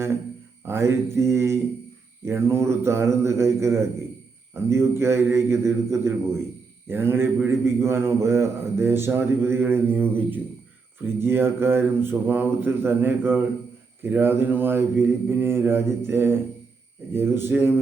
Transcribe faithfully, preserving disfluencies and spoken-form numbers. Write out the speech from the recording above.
ആയിരത്തി എണ്ണൂറ് താലന്ത് കൈക്കലാക്കി അന്ത്യോക്യായിലേക്ക് തിടുക്കത്തിൽ പോയി. ജനങ്ങളെ പീഡിപ്പിക്കുവാനോ ദേശാധിപതികളെ നിയോഗിച്ചു. ഫ്രിജിയാക്കാരും സ്വഭാവത്തിൽ തന്നെക്കാൾ കിരാതനുമായ ഫിലിപ്പിനെ രാജ്യത്തെ ജെറുസലേമിൽ.